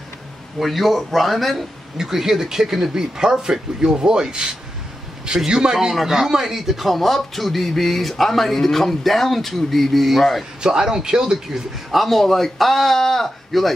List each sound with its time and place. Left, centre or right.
0.6 s a man's voice: centre
2.0 s a man's voice: centre
10.6 s speech: centre
11.9 s a man's voice: centre